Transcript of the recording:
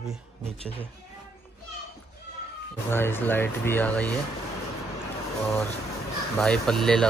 नीचे से। Guys light भी आ गई है और भाई पल्ले।